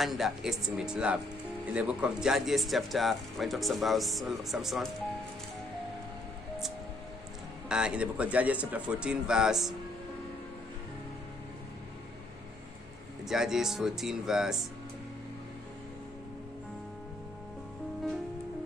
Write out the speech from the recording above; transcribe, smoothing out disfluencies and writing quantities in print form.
Underestimate love. In the book of Judges chapter, when it talks about Samson, in the book of Judges chapter 14 verse, Judges 14 verse